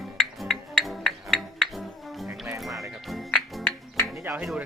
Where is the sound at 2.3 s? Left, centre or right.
Right.